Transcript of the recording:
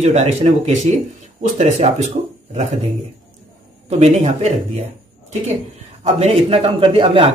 जो डायरेक्शन है वो कैसी है, उस तरह से आप इसको रख देंगे। तो मैंने यहाँ पे रख दिया है, ठीक है। अब मैंने इतना काम कर दिया। अब मैं